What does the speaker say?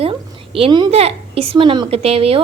எந்த இஸ்மு நமக்கு தேவையோ.